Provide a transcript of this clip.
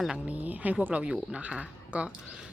หลังนี้ให้พวกเราอยู่นะคะ ก็